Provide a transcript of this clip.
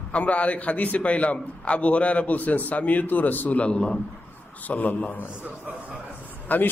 আমরা আরেক হাদিসে পাইলাম, আবু হুরায়রা বলছেন সামিউতু রাসূলুল্লাহ সাল্লাল্লাহু আলাইহি ওয়াসাল্লাম, আমি